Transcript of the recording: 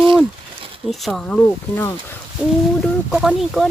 น มีสองลูกพี่น้อง อู้ ดูกอนี่ กอ